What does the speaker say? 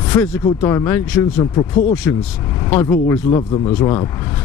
Physical dimensions and proportions, I've always loved them as well.